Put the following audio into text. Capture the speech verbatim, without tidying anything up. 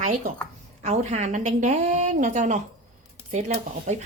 ก็เอาถ่านมันแดงๆเนาะเจ้าเนาะ เสร็จแล้วก็เอาไป